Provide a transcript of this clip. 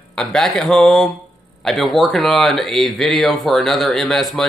I'm back at home. I've been working on a video for another MS Monday.